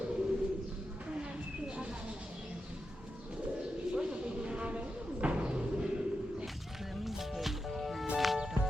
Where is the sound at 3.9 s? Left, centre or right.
Centre.